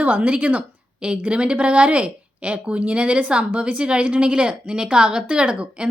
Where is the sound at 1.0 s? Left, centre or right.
Right.